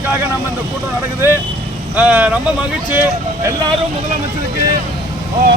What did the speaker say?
நம்ம இந்த கூட்டம் நடக்குது. ரொம்ப மகிழ்ச்சி. எல்லாரும் முதலமைச்சருக்கு.